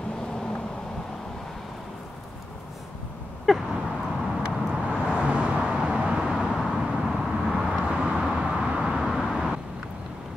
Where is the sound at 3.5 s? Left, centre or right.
Centre.